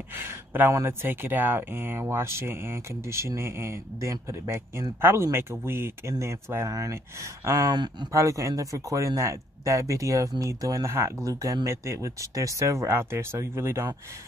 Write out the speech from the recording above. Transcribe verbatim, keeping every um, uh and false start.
But I want to take it out and wash it and condition it and then put it back in. Probably make a wig and then flat iron it. Um, I'm probably gonna end up recording that, that video of me doing the hot glue gun method, which there's several out there, so you really don't.